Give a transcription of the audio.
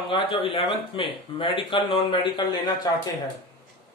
जो 11th में medical non medical लेना चाहते हैं।